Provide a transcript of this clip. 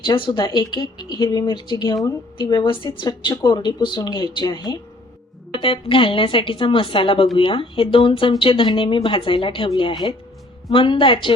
सुद्धा एक एक हिरवी मिरची घेऊन ती व्यवस्थित स्वच्छ कोरडी पुसून घ्यायची आहे. त्यात घालण्यासाठीचा मसाला बघूया. हे 2 चमचे धने मी भाजायला ठेवले आहेत. मंद आचेवर.